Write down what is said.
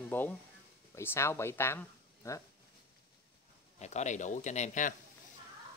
4 76 78 đó. Có đầy đủ cho anh em ha.